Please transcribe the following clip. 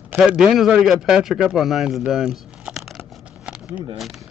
Daniel's already got Patrick up on nines and dimes. Who knows?